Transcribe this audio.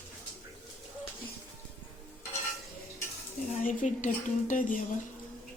এই পিঠটা একটু উল্টে দিই আবার।